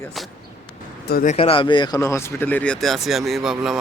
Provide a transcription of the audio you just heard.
ঠিক আছে। তো দেখেন আমি এখনো হসপিটাল এরিয়াতে আছি। আমি ভাবলাম।